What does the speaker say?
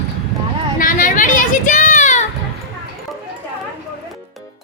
নানার বাড়ি এসেছো?